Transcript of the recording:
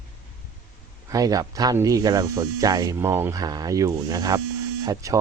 ให้กับท่านที่กำลังสนใจมองหาอยู่นะครับถ้าชอบ